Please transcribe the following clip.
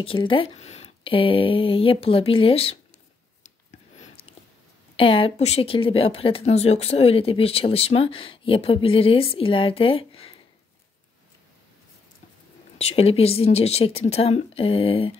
Şekilde yapılabilir. Eğer bu şekilde bir aparatınız yoksa öyle de bir çalışma yapabiliriz ileride. Şöyle bir zincir çektim tam.